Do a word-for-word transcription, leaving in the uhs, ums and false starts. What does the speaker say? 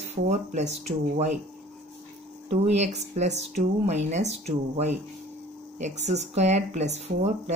Four plus two y, two x plus two minus two y, x square plus four.